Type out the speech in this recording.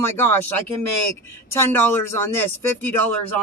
My gosh, I can make $10 on this, $50 on.